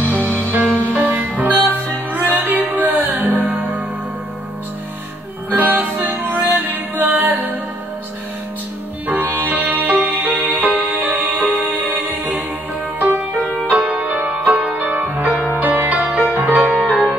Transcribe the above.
Nothing really matters. Nothing really matters to me.